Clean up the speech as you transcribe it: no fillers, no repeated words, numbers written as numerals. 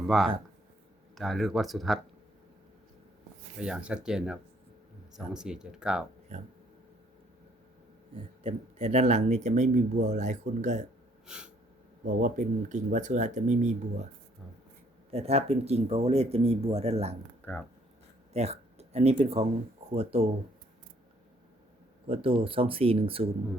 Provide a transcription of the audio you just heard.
ว่า ครับ จารึกวัดสุทัศน์ไปอย่างชัดเจนครับ2479 ครับ แต่ด้านหลังนี่จะไม่มีบัวหลายคนก็ บอกว่าเป็นกิ่งวัดสุทัศน์จะไม่มีบัว ครับ แต่ถ้าเป็นกิ่งปวเรศจะมีบัวด้านหลัง ครับ แต่อันนี้เป็นของครัวโต ครัวโต2410